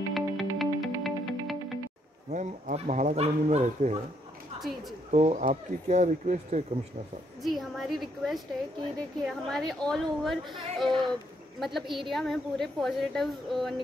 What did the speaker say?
Ma'am, आप MHADA colony में रहते हैं। जी। तो आपकी क्या रिक्वेस्ट है कमिश्नर साहब? जी, हमारी रिक्वेस्ट है कि देखिए, हमारे ऑल ओवर मतलब एरिया में पूरे पॉजिटिव।